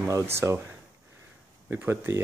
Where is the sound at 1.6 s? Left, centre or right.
Right.